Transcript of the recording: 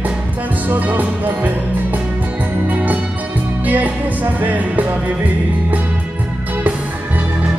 Tan solo una vez y hay que saberla vivir.